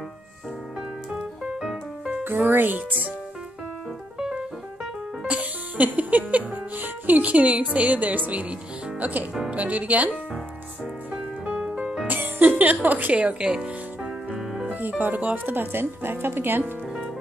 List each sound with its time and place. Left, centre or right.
1.4 s music: centre
2.2 s speech: right
4.2 s music: centre
7.6 s speech: right
11.1 s music: right
12.1 s a woman's voice: right
13.1 s music: right
14.4 s music: centre
14.7 s speech: right